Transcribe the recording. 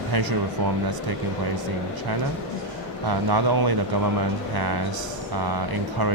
Pension reform that's taking place in China. Not only the government has encouraged.